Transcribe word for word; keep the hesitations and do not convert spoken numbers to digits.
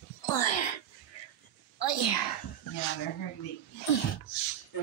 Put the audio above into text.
Oh, yeah. Yeah, they're hurting.